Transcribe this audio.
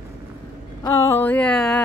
Oh yeah.